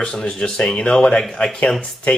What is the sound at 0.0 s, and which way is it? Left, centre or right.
Speech, centre.